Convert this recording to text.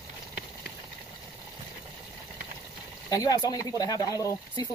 And you have so many people that have their own little seafood.